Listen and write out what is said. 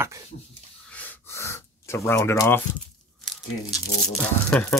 To round it off. Danny Vogelbach.